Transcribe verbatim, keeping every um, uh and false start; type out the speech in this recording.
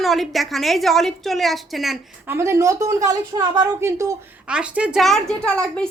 Olive দেখান। এই যে অলিভ চলে আসছে, নেন। আমাদের নতুন কালেকশন আবারও কিন্তু আসছে, যার যেটা লাগবে।